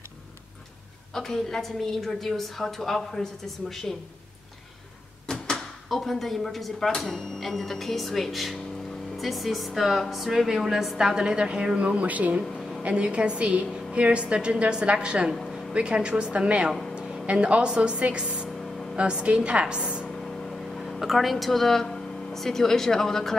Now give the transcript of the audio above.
Okay, let me introduce how to operate this machine. Open the emergency button and the key switch. This is the three-wavelength diode laser hair removal machine, and you can see here is the gender selection. We can choose the male, and also 6 skin types. According to the situation of the